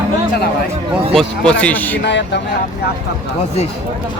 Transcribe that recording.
25। 25।